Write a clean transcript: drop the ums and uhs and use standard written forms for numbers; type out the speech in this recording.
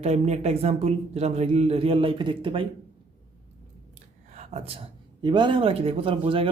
এটা এমনি একটা এক্সাম্পল যেটা আমরা রিয়েল লাইফে দেখতে পাই। আচ্ছা, এবারে আমরা কি দেখবো? তাহলে বোঝা গেল।